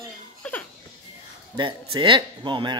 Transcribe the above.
That's it? Oh man.